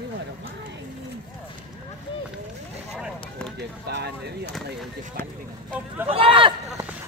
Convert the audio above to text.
Ada main. Ojek pan, ini yang lain ojek pan dengan.